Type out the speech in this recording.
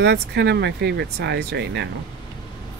That's kind of my favorite size right now.